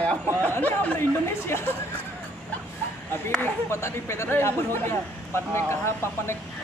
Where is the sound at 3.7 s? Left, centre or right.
Left.